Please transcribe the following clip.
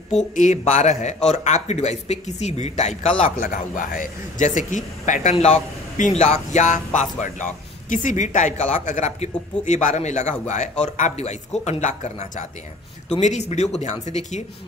Oppo A12 है और आपके डिवाइस पे किसी भी टाइप का लॉक लगा हुआ है, जैसे कि pattern lock, pin lock या पासवर्ड लॉक, किसी भी टाइप का लॉक अगर आपके Oppo A12 में लगा हुआ है और आप डिवाइस को अनलॉक करना चाहते हैं तो मेरी इस वीडियो को ध्यान से देखिए।